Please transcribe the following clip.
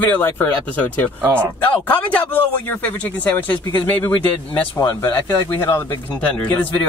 Video like for episode 2. Oh, comment down below what your favorite chicken sandwich is, because maybe we did miss one, but I feel like we hit all the big contenders. Give this video